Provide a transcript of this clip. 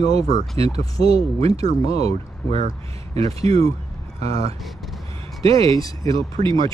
Over into full winter mode, where in a few days it'll pretty much